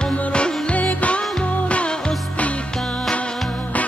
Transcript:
Omeruul e ke mo er a hospital.